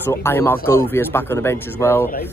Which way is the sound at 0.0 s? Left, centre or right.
Centre.